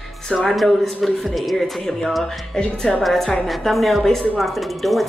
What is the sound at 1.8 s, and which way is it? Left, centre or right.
Speech, centre.